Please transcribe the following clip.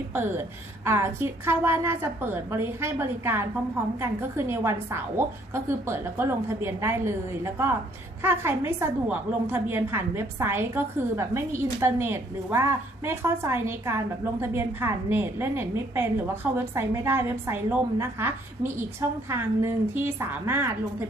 เปิด คิดคาดว่าน่าจะเปิดให้บริการพร้อม ๆ กันก็คือในวันเสาร์ก็คือเปิดแล้วก็ลงทะเบียนได้เลย แล้วก็ถ้าใครไม่สะดวกลงทะเบียนผ่านเว็บไซต์ ก็คือแบบไม่มีอินเทอร์เน็ต หรือว่าไม่เข้าใจในการแบบลงทะเบียนผ่านเน็ตเล่นเน็ตไม่เป็น หรือว่าเข้าเว็บไซต์ไม่ได้เว็บไซต์ล่มนะคะ มีอีกช่องทางหนึ่งที่สามารถลงทะ